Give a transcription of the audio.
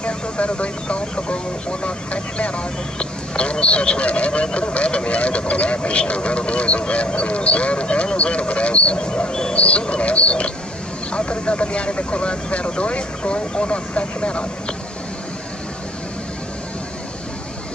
02 pronto, Gol 1769. 1769, autorizado a linha decolar, pista 02, o vento 010 graus, 5 nós. Autorizado a linha decolar 02, Gol 1769.